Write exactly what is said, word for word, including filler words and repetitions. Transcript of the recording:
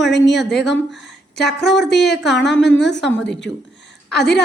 വഴങ്ങി അദ്ദേഹം ചക്രവർത്തിയെ കാണാമെന്ന് സമ്മതിച്ചു. അതിരാ.